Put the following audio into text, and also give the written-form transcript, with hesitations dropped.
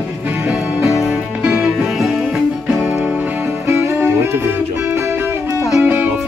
Muito verde, ó. Tá.